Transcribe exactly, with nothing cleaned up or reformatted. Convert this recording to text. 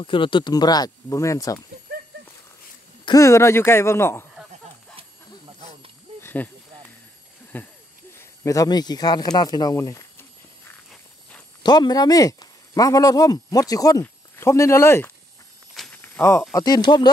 คือเราตุดตำราดบ่แม่นซ้ำ คือกันเนาะอยู่ใกล้เบิ่งเนาะ ไม่ทำมีขี้คานขนาดพี่น้องมื้อนี้ ทมไม่ทำมีมามาโลดทมหมดสิคนทมนี่เลย เอาเอาตีนทมเด้อ